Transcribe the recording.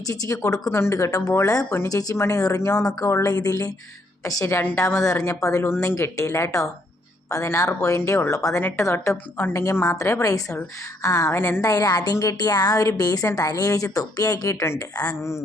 ചേച്ചിക്ക് കൊടുക്കുന്നുണ്ട് കേട്ടോ ബോള്. പൊന്നു ചേച്ചി മണി എറിഞ്ഞോന്നൊക്കെ ഉള്ള ഇതിൽ. പക്ഷെ രണ്ടാമത് എറിഞ്ഞപ്പോൾ അതിലൊന്നും കിട്ടിയില്ല കേട്ടോ. 16 പോയിന്റേ ഉള്ളൂ. 18 തൊട്ട് ഉണ്ടെങ്കിൽ മാത്രമേ പ്രൈസ് ഉള്ളൂ. അവൻ എന്തായാലും ആദ്യം കിട്ടിയ ആ ഒരു ബേസൻ തലയിൽ വെച്ച് തൊപ്പിയാക്കിയിട്ടുണ്ട്.